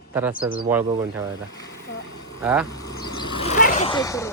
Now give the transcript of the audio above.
तर असतात बॉल बघून ठेवायला. हा.